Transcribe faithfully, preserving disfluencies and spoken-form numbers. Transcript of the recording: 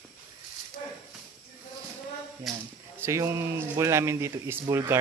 Yan. So yung bull namin dito is Bulgar.